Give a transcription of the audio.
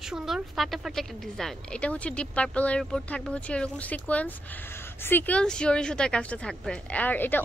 সুন্দর ফাটাফাটি একটা ডিজাইন। এটা হচ্ছে ডিপ পার্পলের উপর থাকবে হচ্ছে এরকম সিকোয়েন্স জরি সুতার কাজটা থাকবে। আর এটা।